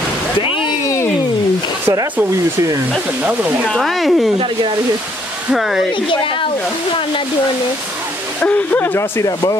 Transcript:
Dang. So that's what we was hearing. That's another one. Dang. I gotta get out of here. Right. I get out. I'm not doing this. Did y'all see that bug?